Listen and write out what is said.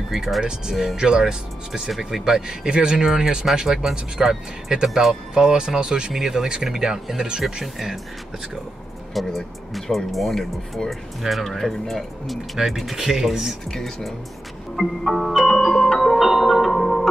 Greek artists, drill artists specifically. But if you guys are new around here, smash the like button, subscribe, hit the bell, follow us on all social media. The link's gonna be down in the description, and let's go. Probably like he's probably wanted before. Yeah, I know, right? Probably not. Now he beat the case. Probably beat the case now.